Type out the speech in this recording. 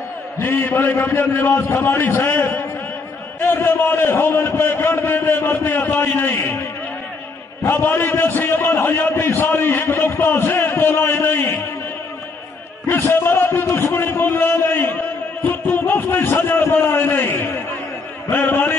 जी मलिक अमजद नवाज खबाड़ी साहब दे मारे होवन पे कर दे मरदे अताई नहीं। खबाड़ी देसी अमन हयाती सारी एक नुक्ता ज़हन तो लाए नहीं। किसे मर्द दी दुश्मनी भुलना नहीं, तू मुफ्त सजन बनाए नहीं। मेहरबानी।